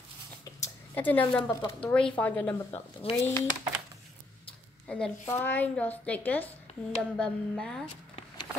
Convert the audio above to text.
Get to Numberblock 3, find your Numberblock 3. And then find your stickers, number map.